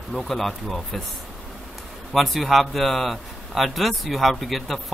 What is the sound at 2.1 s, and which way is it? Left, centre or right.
A man's voice, centre.